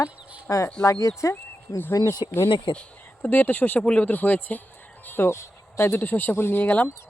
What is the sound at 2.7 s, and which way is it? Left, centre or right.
Speech, left.